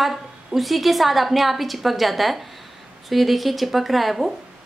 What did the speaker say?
उसी के साथ अपने आप ही चिपक जाता है। सो ये देखिए चिपक रहा है वो।